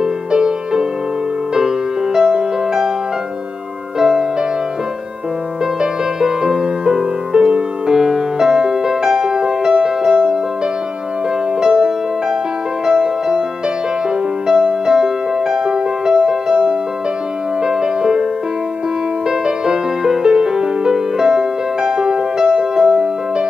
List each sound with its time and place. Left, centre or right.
0.0 s music: centre
2.1 s music: centre
5.8 s music: centre
7.3 s music: centre
11.6 s music: centre
14.5 s music: centre
17.6 s music: centre
19.4 s music: centre